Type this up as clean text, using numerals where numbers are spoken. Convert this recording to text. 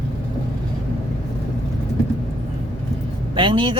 แปลงนี้ก็